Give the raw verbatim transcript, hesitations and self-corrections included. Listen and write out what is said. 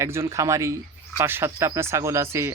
একজন খামারি, পাঁচ সাতটা আপনার ছাগল আছে।